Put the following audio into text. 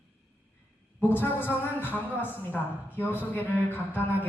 목차 구성은 다음과 같습니다. 기업 소개를 간단하게